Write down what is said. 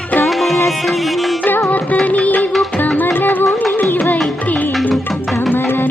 కమల సంజాత నీవు కమలవు నీవైతేను కమల.